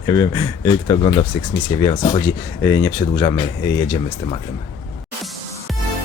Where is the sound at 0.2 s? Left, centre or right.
Centre.